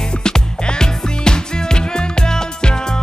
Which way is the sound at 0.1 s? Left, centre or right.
Left.